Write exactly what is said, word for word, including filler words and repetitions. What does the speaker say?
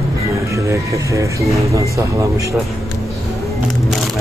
Şuraya köşeye şunlardan saklamışlar. Bunlar.